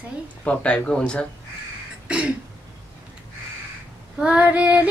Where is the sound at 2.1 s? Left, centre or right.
Centre.